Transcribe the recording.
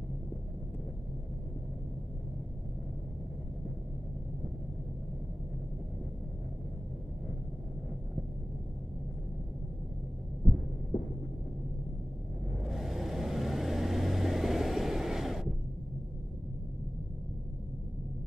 (no speech)